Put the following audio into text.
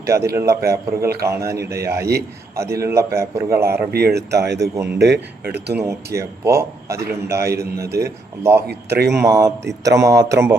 അതിലുള്ള പേപ്പറുകൾ കാണാനിടയായി. അതിലുള്ള പേപ്പറുകൾ അറബി എഴുത്തായത് കൊണ്ട് എടുത്തു നോക്കിയപ്പോൾ അതിലുണ്ടായിരുന്നത് അള്ളാഹു ഇത്രമാത്രം.